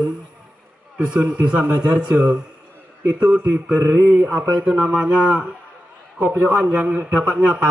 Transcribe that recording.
Dusun Desa Banjarjo itu diberi apa itu namanya kopyokan yang dapat nyata.